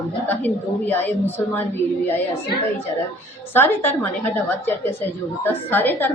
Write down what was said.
دتا۔ ہندو وی آئے، مسلمان ویر وی آئے، ایسی بھائی چارہ، سارے دھرماں نے ساڈا ودھ چڑھ کے سہیوگ دتا، سارے دھرم۔